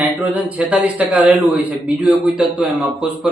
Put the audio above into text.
Nitrogen 46% રહેલું હોય છે. બીજું એવું કોઈ તત્વ એમાં ફોસ્ફરસ.